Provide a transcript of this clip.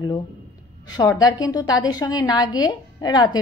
সর্দার কিন্তু তাদের সঙ্গে না গিয়ে রাতের।